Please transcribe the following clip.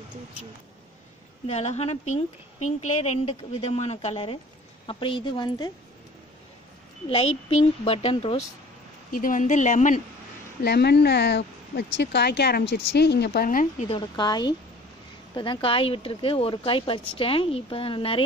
இந்த அழகான பிங்க், பிங்க்லேயே ரெண்டு விதமான கலரு. அப்புறம் இது வந்து light pink button rose. இது வந்து லெமன் வச்சு காய்க்க ஆரம்பிச்சிருச்சு. இங்கே பாருங்கள், இதோட காய் இப்போ தான் காய் விட்டுருக்கு. ஒரு காய் பறிச்சிட்டேன். இப்போ நிறைய.